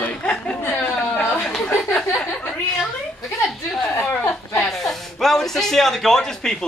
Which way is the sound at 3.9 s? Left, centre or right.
Left.